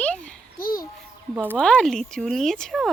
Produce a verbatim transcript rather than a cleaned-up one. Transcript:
কি বাবা, লিচু নিয়েছো?